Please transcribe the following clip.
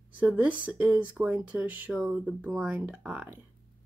So this is going to show the blind eye.